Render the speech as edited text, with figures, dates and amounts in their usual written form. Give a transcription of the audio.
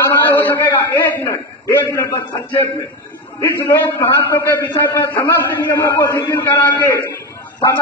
हो सकेगा। एक मिनट बस संक्षेप में। इस लोक महत्व के विषय पर समस्त नियमों को शिथिल करा के।